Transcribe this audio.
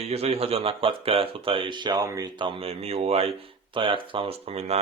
Jeżeli chodzi o nakładkę tutaj Xiaomi, tą MIUI, to jak Wam już wspominałem,